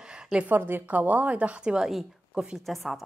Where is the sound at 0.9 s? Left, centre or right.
Right.